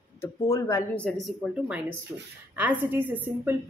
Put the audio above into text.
The pole value z is equal to minus 2. As it is a simple